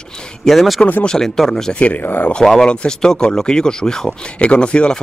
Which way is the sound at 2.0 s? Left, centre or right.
Left.